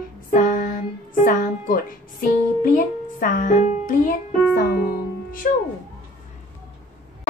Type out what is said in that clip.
3 3 กด 4 เปลี่ยน 3 เปลี่ยน 2 ชู